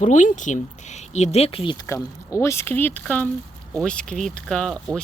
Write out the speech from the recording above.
Бруньки іде квітка. Ось квітка, ось квітка, ось.